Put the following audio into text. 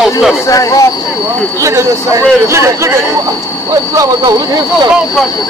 Stomach. Look at what drama go. Look at his stomach.